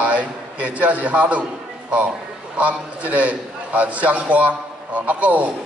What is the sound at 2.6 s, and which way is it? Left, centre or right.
A man's voice, right.